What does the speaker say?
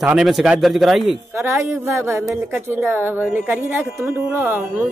थाने में शिकायत दर्ज कराई? कराई, मैंने कछु करी ना कि तुम ढूंढो।